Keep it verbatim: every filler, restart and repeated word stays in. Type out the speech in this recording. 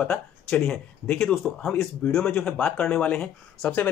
पता चली है। देखिए दोस्तों, हम इस वीडियो में जो है बात करने वाले हैं सबसे पहले।